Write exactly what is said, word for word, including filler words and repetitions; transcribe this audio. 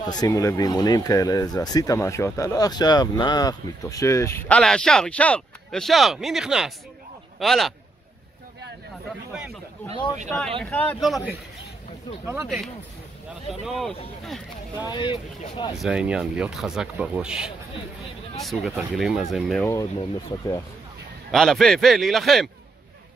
תשימו לב באימונים כאלה, זה עשית משהו, אתה לא עכשיו נח, מתאושש. הלאה, ישר, ישר, ישר, מי נכנס? הלאה. שלוש, שתיים, אחד, לא לתת. לא לתת. שלוש, שתיים, אחד. זה העניין, להיות חזק בראש. סוג התרגילים הזה מאוד מאוד מפתח. הלאה, ו, ו, להילחם!